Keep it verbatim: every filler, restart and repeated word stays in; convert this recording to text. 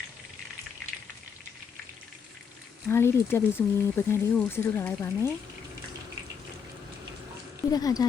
ငါးလေးတွေတက်ပြီဆိုရင်ပကံလေးကိုစစ်ထုတ်ထားလိုက်ပါမယ်။ပြီးတဲ့ခါကျ